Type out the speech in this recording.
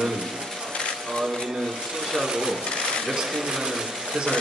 여기는 소시하고 렉스팀이라는 회사에.